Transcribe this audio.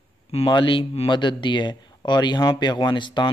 माली मदद दी है और यहाँ पे अफ़गानिस्तान।